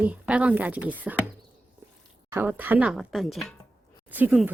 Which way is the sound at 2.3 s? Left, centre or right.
Centre.